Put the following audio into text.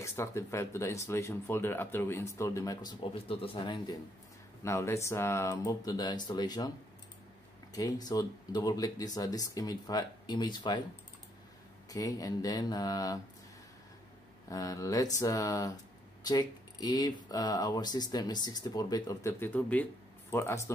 Extracted file to the installation folder after we install the Microsoft Office 2019. Now let's move to the installation. Okay, so double click this disk image file. Okay, and then let's check if our system is 64-bit or 32-bit. For us to